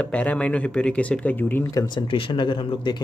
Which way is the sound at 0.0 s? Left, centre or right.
Centre.